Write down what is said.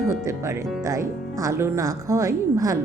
হতে পারে, তাই আলু না খাওয়াই ভালো।